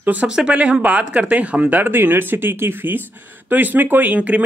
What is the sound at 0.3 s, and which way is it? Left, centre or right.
Speech, centre.